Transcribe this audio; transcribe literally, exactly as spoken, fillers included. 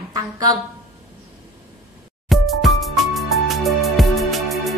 Tăng cân.